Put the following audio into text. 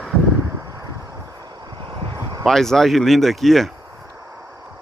Paisagem linda aqui, ó.